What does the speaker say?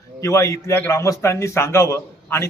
किंवा इथल्या ग्रामस्थांनी सांगावं आणि.